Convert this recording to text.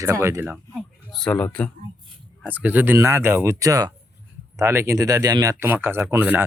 সেটা করে দিলাম। চলো তো, আজকে যদি না দাও বুঝছো, তাহলে কিন্তু দাদি আমি আর তোমার কাছে আর কোনোদিন।